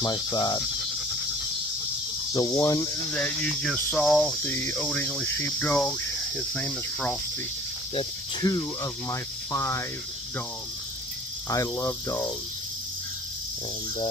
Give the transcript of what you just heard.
My side. The one that you just saw, the Old English Sheepdog, his name is Frosty. That's two of my 5 dogs. I love dogs. And